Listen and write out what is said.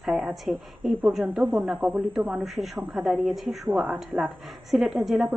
আছে। এই পর্যন্ত বন্যা কবলিত মানুষের সংখ্যা দাঁড়িয়েছে 8.25 লাখ। সিলেট জেলা।